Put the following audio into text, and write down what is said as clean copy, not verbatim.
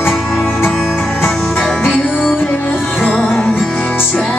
A beautiful.